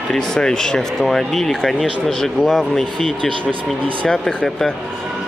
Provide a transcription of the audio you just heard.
Потрясающий автомобиль. И, конечно же, главный фетиш 80-х — это